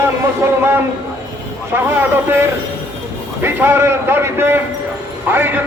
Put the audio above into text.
মুসলমান শাহাদতের বিচারের দাবিতে আয়োজিত।